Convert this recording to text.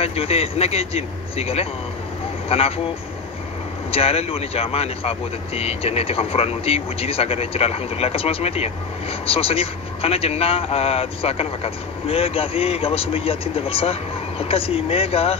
Jootee naqee jin sii galee. Kanaafuu jaalalli wani jaamaa ni kaa boodatti jenneeti kan fudhannuti hojiinis agarree jira, alhamdulillah, akkasumas miti. So saniif kana jennaa dursa akkana fakkaata. Mee gaafii gama Sumiyyaattiin dabarsaa. Akkasii mee gaa.